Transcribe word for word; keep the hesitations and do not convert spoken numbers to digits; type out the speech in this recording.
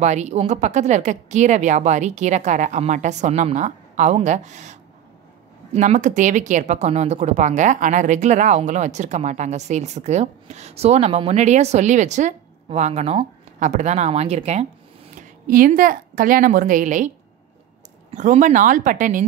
வியாபாரி, உங்கள் பக்கத்தில் இருக்க கீரை வியாபாரி, கீரைக்கார அம்மாட்ட சொன்னோம்னா அவங்க நமக்கு தேவைக்கு ஏற்ப கொண்டு வந்து கொடுப்பாங்க. ஆனால் ரெகுலராக அவங்களும் வச்சுருக்க மாட்டாங்க சேல்ஸுக்கு. ஸோ நம்ம முன்னாடியே சொல்லி வச்சு வாங்கணும். அப்படி தான் நான் வாங்கியிருக்கேன். இந்த கல்யாண முருங்கை இலை ரொம்ப நாள் பட்ட நெஞ்சு.